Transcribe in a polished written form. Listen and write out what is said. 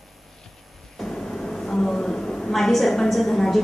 माजी सरपंच धनाजी.